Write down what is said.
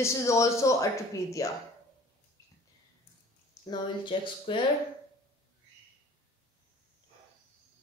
This is also a trapezia. Now we'll check square.